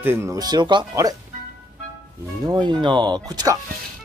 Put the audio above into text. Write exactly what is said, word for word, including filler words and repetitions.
店の後ろか。あれいないな。こっちか。